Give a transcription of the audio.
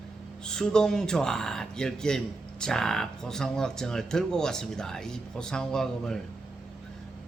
수동조합 10게임. 자, 포상후각정을 들고 왔습니다. 이 포상후각음을.